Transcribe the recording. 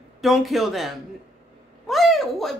Don't kill them. What?